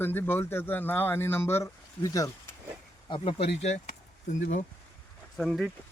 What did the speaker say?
संदीप भाऊ, त्याचं नाव आणि नंबर विचारू. आपला परिचय संदीप भाऊ. संदीप.